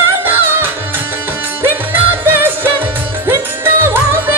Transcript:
ভিন্ন দেশে ভিন্ন ভাবে।